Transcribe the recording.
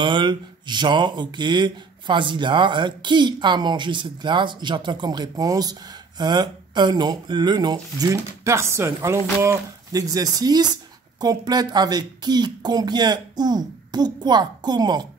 Jean, ok, Fazila, hein, qui a mangé cette glace? J'attends comme réponse, hein, un nom, le nom d'une personne. Allons voir l'exercice. Complète avec qui, combien, où, pourquoi, comment.